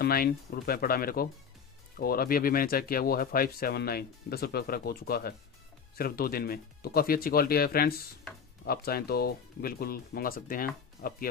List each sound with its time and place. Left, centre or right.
0.0 s speech: left